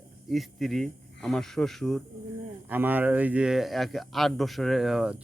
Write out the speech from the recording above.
স্ত্রী, আমার শ্বশুর, আমার ওই যে এক 8 বছরের।